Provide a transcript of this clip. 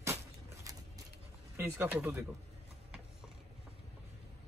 ये इसका फोटो देखो।